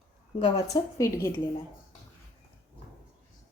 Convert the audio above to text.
गव्हाचं पीठ घेतलेलं आहे.